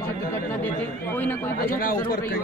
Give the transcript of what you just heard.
Ticket ना देते, कोई ना कोई वजह तो जरूर रही।